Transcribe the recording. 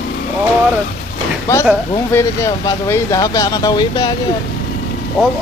और बस घूम फिर के बस वही जहाँ पे आना था वहीं पे आ गए। और।